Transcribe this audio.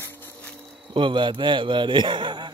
What about that, buddy?